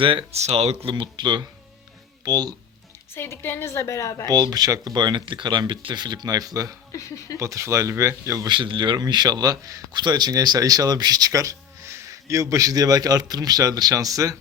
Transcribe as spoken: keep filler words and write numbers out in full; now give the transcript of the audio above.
Size sağlıklı, mutlu, bol Sevdiklerinizle beraber. Bol bıçaklı, bayonetli, karambitli, flip knife'lı, butterfly'lı bir yılbaşı diliyorum inşallah. Kutu için gençler, inşallah bir şey çıkar. Yılbaşı diye belki arttırmışlardır şansı.